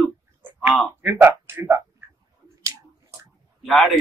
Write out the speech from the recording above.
ఇంత. యాడ.